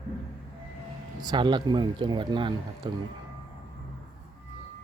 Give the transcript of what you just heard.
ศาลหลักเมืองจังหวัดน่านครับตรงนี้